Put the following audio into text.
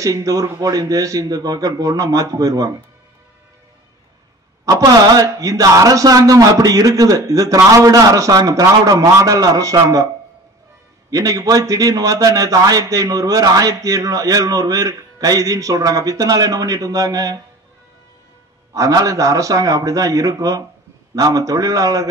இந்த ஊருக்கு போடு, இந்த ஏசி இந்த பக்கம் போடணும்னா மாத்தி போயிடுவாங்க. அப்ப இந்த அரசாங்கம் அப்படி இருக்குது. இது திராவிட அரசாங்கம், திராவிட மாடல் அரசாங்கம். இன்னைக்கு போய் திடீர்னு பார்த்தா நேற்று 1500 பேர், 1700 பேர் கைதின்னு சொல்றாங்க. அப்ப இத்தனை நாள் என்ன பண்ணிட்டு இருந்தாங்க? அதனால இந்த அரசாங்கம் அப்படிதான் இருக்கும். நாம தொழிலாளர்கள்.